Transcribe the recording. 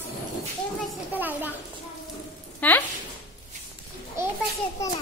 हैं?